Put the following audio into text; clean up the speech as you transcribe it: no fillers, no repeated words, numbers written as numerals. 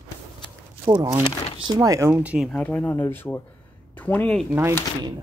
Hold on. This is my own team. How do I not know the score? 28-19.